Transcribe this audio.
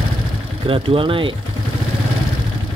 Gradual naik.